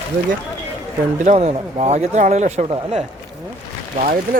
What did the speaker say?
ഇതൊക്കെ ഫ്രണ്ടിലാണ് വന്നതാണ്. ഭാഗ്യത്തിന് ആളുകൾ രക്ഷപ്പെട്ടാ അല്ലേ? ഭാഗ്യത്തിന്.